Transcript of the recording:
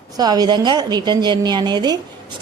So ఆ విధంగా return journey అనేది.